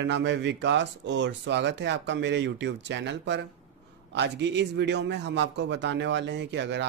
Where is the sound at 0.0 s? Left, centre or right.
Right.